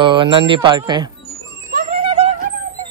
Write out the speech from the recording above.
Nandi park में।